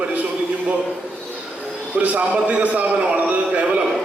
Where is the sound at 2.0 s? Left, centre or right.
Right.